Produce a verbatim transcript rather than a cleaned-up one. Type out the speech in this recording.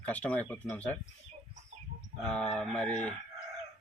కష్టమైపోతున్నాం sir. ఆ, మరి.